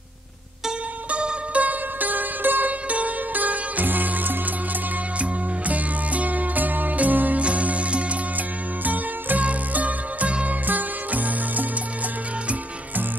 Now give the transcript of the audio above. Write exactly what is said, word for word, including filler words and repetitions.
(no speech)